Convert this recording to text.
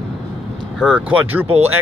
Her quadruple